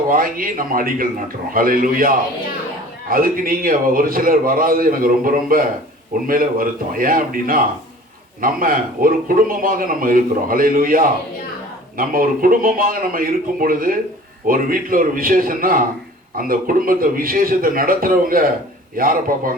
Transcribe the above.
வாங்கி நம்ம அடிக்கல் நாட்டுறோம். ஹல்லேலூயா. அதுக்கு நீங்க ஒரு சிலர் வராது எனக்கு ரொம்ப ரொம்ப உண்மையில வருத்தம். ஏன் அப்படின்னா நம்ம ஒரு குடும்பமாக நம்ம இருக்கிறோம். ஹல்லேலூயா. நம்ம ஒரு குடும்பமாக நம்ம இருக்கும் பொழுது ஒரு வீட்டில் ஒரு விசேஷம்னா அந்த குடும்பத்தை விசேஷத்தை நடத்துறவங்க யாரை பார்ப்பாங்க?